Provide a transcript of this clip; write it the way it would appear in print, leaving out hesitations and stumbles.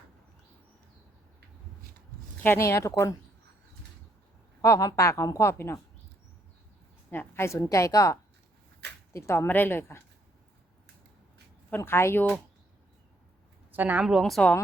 แค่นี้นะทุกคน พ่อหอมปากหอมคอพี่น้อง เนี่ยใครสนใจก็ ติดต่อมาได้เลยค่ะ เพิ่นขายอยู่ สนามหลวง2